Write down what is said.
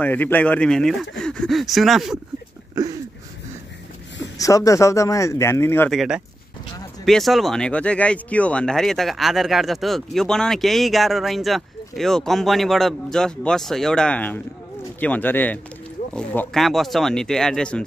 Reply गरिदिउँ यहाँनिर। सुनाम शब्द शब्दमा ध्यान दिने गर्थ्यो केटा। पेसल भनेको चाहिँ गाइज के हो भन्दाखेरि यताको आधार कार्ड जस्तो, यो बनाउन केही गाह्रो रहन्छ। यो कम्पनीबाट जस बस एउटा के भन्छ अरे कहाँ बस्छ भन्ने त्यो एड्रेस हुन्छ।